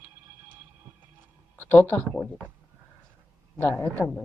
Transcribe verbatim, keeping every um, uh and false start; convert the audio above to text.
Кто-то ходит. Да, это мы.